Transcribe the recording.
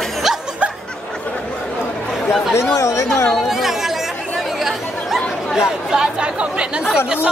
Ya, de nuevo, de nuevo, de nuevo. Ya. Un saludo.